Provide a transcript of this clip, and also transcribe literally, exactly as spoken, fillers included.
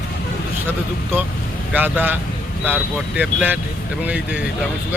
সাথে যুক্ত গাঁজা, তারপর ট্যাবলেট এবং এই যে ব্রাউন সুগার।